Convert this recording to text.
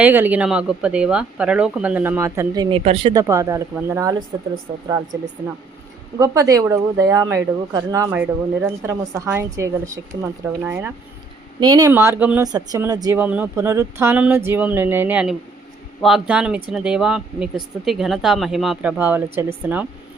దయగలిగిన మా గొప్ప దేవ, పరలోకమందున్న మా తండ్రి, మీ పరిశుద్ధ పాదాలకు వందనాలు, స్తుతులు, స్తోత్రాలు చెల్లిస్తున్నాం. గొప్ప దేవుడవు, దయామయుడవు, కరుణామయుడవు, నిరంతరము సహాయం చేయగల శక్తిమంతుడవు నాయన. నేనే మార్గమును, సత్యమును, జీవమును, పునరుత్థానమును, జీవమును నేనే అని వాగ్దానం ఇచ్చిన దేవా, మీకు స్తుతి, ఘనత, మహిమ, ప్రభావాలు చెల్లిస్తున్నాం.